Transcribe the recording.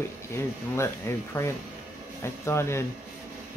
I started.